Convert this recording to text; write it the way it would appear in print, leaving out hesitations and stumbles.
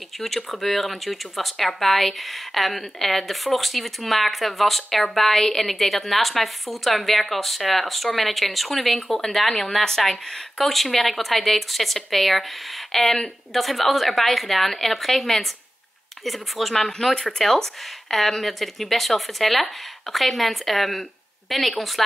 Het YouTube gebeuren, want YouTube was erbij. De vlogs die we toen maakten was erbij. En ik deed dat naast mijn fulltime werk als store manager in de schoenenwinkel. En Daniel naast zijn coachingwerk wat hij deed als ZZP'er. En dat hebben we altijd erbij gedaan. En op een gegeven moment, dit heb ik volgens mij nog nooit verteld. Dat wil ik nu best wel vertellen. Op een gegeven moment ben ik ontslagen.